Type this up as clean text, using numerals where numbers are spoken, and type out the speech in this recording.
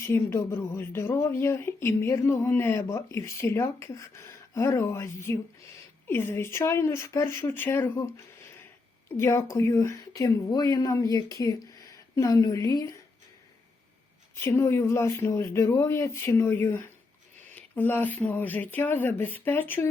Всім доброго здоров'я і мирного неба, і всіляких гараздів. І, звичайно ж, в першу чергу дякую тим воїнам, які на нулі ціною власного здоров'я, ціною власного життя забезпечують.